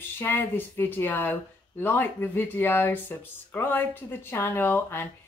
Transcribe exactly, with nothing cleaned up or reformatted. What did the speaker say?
Share this video, like the video, subscribe to the channel, and